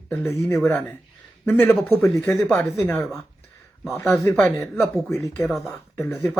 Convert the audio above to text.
တလၢၤဟံးန့ၢ်ဝဲဒၣ်န့ၣ် မ့မ့ၢ်လၢပဖိပလံၤခဲသ့ၣ်တဖၣ်တသ့ၣ်ညါဝဲဘၣ်. တၢ်သ့ၣ်တဖၣ်န့ၣ် လၢအပူၤကွံာ်လံကဲထီၣ်သး တလၢၤသ့ၣ်တဖၣ်.